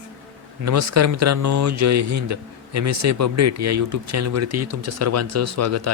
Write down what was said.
नमस्कार मित्रांनो, जय Hind. MSF update या यूट्यूब चॅनलवरती तुमच्या सर्वांचं स्वागत आहे.